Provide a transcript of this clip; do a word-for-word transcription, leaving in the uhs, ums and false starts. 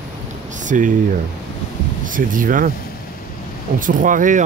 C'est euh, c'est divin. On se croirait.